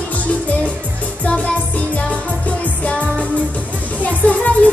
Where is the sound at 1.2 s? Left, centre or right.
Left.